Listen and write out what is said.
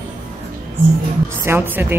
170.